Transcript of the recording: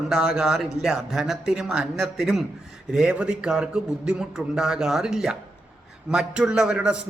ഉണ്ടാകാറില്ല. ധനത്തിനും അന്നത്തിനും രേവതിക്കാർക്ക് ബുദ്ധിമുട്ടുണ്ടാകാറില്ല. മറ്റുള്ളവരുടെ